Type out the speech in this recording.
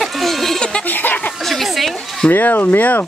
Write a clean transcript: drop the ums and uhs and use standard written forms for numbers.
Should we sing? Meow, meow.